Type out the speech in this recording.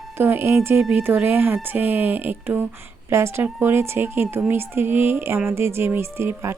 তো এই যে ভিতরে হচ্ছে একটু প্লাস্টার করেছে, কিন্তু মিস্ত্রি, আমাদের যে মিস্ত্রি।